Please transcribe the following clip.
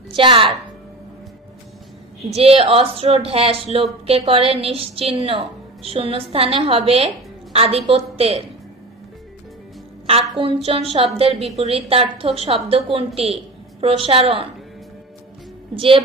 4. যে অস্ত্র ড্যাশ লোভকে করে নিশ্চিহ্ন, শূন্যস্থানে হবে আধিপত্যের। আকুঞ্চন শব্দের বিপরীতার্থক শব্দ কোনটি? প্রসারণ। যে